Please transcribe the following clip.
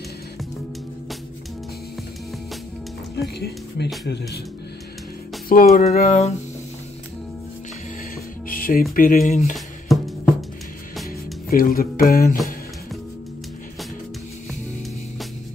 Okay, make sure there's a floor around. Shape it in. Fill the pen.